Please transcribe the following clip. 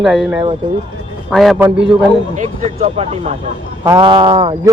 ગંગાજીમાં આવ્યો છે. અહીંયા પણ બીજું કઈ નથી. એક્ઝેક્ટ ચોપાટીમાં છે. હા.